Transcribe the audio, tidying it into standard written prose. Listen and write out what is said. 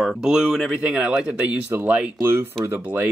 blue and everything, and I like that they used the light blue for the blade.